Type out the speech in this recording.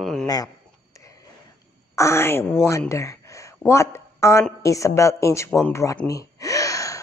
Nap. I wonder what Aunt Isabel Inchworm brought me.